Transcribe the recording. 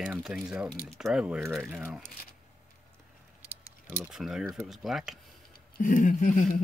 Damn things out in the driveway right now. It looked familiar if it was black.